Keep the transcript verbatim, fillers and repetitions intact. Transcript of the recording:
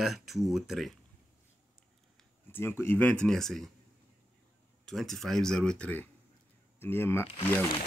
two oh three. Nti yɛnkɔ event no yɛ sɛ twenty-five oh three, ɛne yɛma year wei.